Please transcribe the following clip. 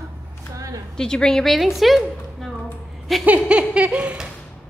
Did you bring your bathing suit? No.